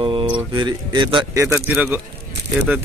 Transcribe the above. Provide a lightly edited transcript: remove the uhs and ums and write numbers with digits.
फेरि यतातिरको।